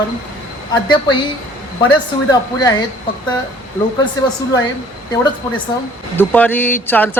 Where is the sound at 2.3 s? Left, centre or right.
Centre.